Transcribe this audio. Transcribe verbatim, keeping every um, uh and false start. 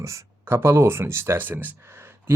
Kapalı olsun isterseniz.